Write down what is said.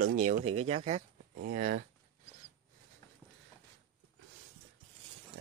Lượng nhiều thì cái giá khác.